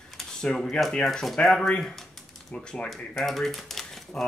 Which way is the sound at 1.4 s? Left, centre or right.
Centre.